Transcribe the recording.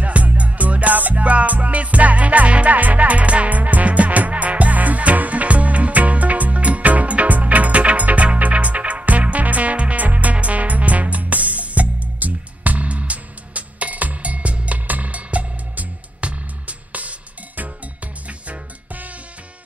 To the promised land.